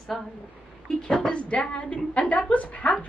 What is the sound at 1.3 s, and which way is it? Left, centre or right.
A woman's voice, left.